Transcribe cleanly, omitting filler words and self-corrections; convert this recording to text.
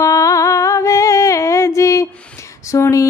आवे जी। सुनी।